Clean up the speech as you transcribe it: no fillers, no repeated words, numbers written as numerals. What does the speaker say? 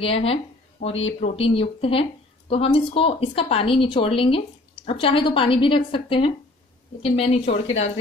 गया है और ये प्रोटीन युक्त है। तो हम इसका पानी निचोड़ लेंगे। अब चाहे तो पानी भी रख सकते हैं, लेकिन मैं निचोड़ के डाल रही।